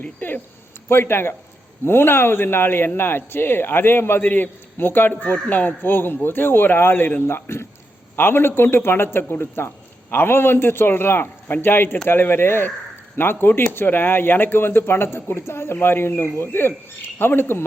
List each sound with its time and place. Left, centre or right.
0.0 s speech: left
0.9 s speech: left